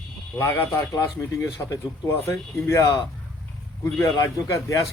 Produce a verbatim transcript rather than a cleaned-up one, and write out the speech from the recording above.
লাগাতার ক্লাস মিটিংয়ের সাথে যুক্ত আছে। ইমরা কুচবিহার রাজ্যকে দেশ।